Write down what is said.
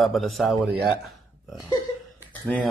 Pada sahur ya. Nih.